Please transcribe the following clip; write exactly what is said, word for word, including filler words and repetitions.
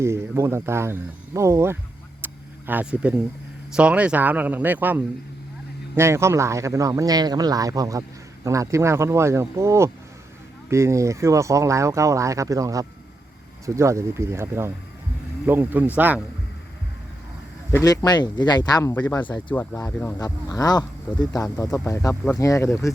วงต่างๆโอ้ย อาจสิเป็นสองในสามนะในความ ใหญ่ความหลายครับพี่น้องมันใหญ่กับมันหลายพร้อมครับขนาดทีมงานคอนวอยอย่างโอ้ ปีนี้คือว่าของหลายของเก่าหลายครับพี่น้องครับ สุดยอดเลยปีนี้ครับพี่น้อง ลงทุนสร้าง เล็กๆไม่ใหญ่ๆทำปัจจุบันสายจวดว่าพี่น้องครับเอาโปรดติดตามตอนต่อไปครับรถแห่ก็เดี๋ยว